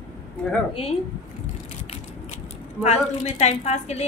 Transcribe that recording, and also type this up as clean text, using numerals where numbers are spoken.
ये फालतू में टाइम पास के लिए।